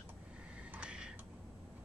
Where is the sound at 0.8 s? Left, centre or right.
Centre.